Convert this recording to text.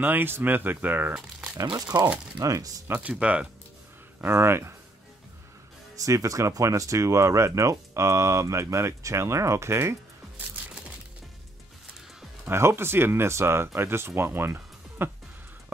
Nice mythic there. Endless Call. Nice. Not too bad. All right. See if it's going to point us to red. Nope. Magmatic Channeler. Okay. I hope to see a Nissa. I just want one.